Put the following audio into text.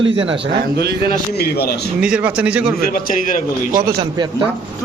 লিজেন আসে না? দলিজেন আসে, মিলিবার আসে। নিজের বাচ্চা নিজে করবে? নিজের বাচ্চা নিজেরা করবে। কত চান পেয়ারটা? মাত্র।